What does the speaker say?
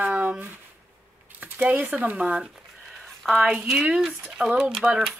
Days of the month. I used a little butterfly.